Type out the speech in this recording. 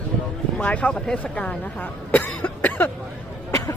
ไม้เข้ากับเทศกาลนะคะ